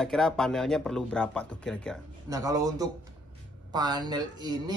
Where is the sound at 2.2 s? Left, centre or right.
Centre.